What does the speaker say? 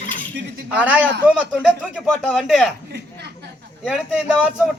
ஆனா என் தூம துண்டு தூக்கி போட்ட வண்டி எடுத்து இந்த வருஷம்.